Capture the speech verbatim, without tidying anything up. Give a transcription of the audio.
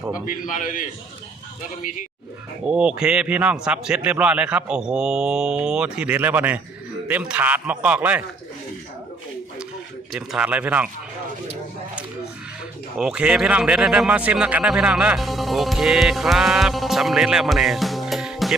ผม ก็บินมาเลยดิ แล้วก็มีที่ โอเคพี่น้องสับเสร็จเรียบร้อยเลยครับ โอ้โห ที่เด็ดเลยวะเนี่ยเต็มถาดมากอกเลย เต็มถาดเลยพี่น้อง โอเคพี่น้องเดี๋ยวได้มาซิมนะกันนะพี่น้องนะโอเคครับสำเร็จแล้วมาเนี่ย